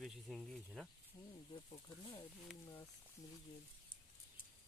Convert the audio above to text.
বেশি চিংড়ি হয়েছে না? ব্যাপক না, রুই মাছ, মৃগেল।